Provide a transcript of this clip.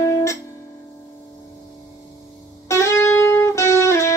(no speech)